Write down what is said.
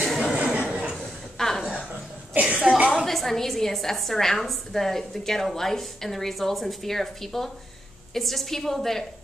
So all of this uneasiness that surrounds the ghetto life and the results and fear of people, it's just people that